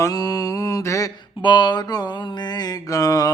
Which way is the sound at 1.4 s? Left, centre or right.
Left.